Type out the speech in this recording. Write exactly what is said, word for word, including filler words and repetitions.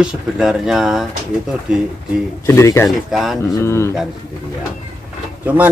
Sebenarnya itu di, di Sendirikan. Disisihkan, Hmm. disendirikan sendirian. Cuman.